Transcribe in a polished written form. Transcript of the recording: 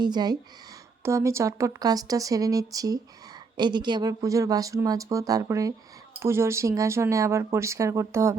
যায়। তো আমি চটপট কাজটা সেরে নিচ্ছি। এদিকে আবার পুজোর বাসন মাজবো, তারপরে পুজোর সিংহাসনে আবার পরিষ্কার করতে হবে।